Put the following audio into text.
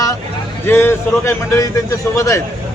जे सर्व काही मंडळी त्यांच्या सोबत आहेत.